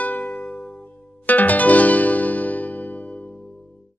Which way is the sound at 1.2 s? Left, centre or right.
Left.